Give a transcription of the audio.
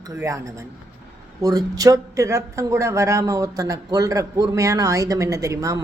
கீழானவன். ஒரு சொட்டு ரத்தம் கூட வராமல் ஒருத்தனை கொல்ற கூர்மையான ஆயுதம் என்ன தெரியுமா?